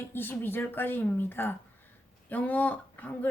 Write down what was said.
22절까지입니다. 영어 한글.